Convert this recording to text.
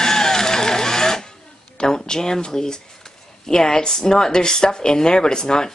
Don't jam, please. Yeah, it's not, there's stuff in there, but it's not